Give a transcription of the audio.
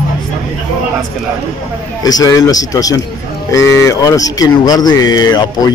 Más que nada. Esa es la situación. Ahora sí que en lugar de apoyar.